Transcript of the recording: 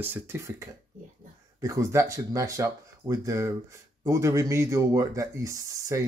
Certificate. Yeah, no. Because that should mash up with all the remedial work that he's saying.